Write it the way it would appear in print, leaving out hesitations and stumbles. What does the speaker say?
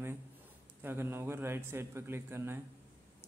हमें क्या करना होगा, राइट साइड पर क्लिक करना है।